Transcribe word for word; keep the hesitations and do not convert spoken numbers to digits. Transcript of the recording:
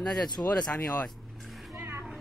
那些出货的产品哦。